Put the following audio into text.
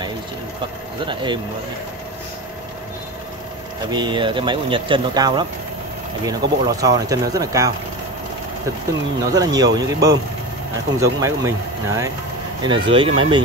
Máy rất là êm luôn nhé. Tại vì cái máy của Nhật chân nó cao lắm. Tại vì nó có bộ lò xo này, chân nó rất là cao. Thực nó rất là nhiều những cái bơm, không giống máy của mình. Đấy. Nên là dưới cái máy mình.